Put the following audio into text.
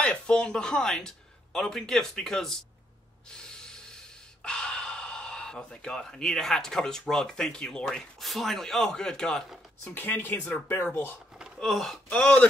I have fallen behind on opening gifts because... Oh, thank God. I need a hat to cover this rug. Thank you, Lori. Finally. Oh, good God. Some candy canes that are bearable. Oh, they're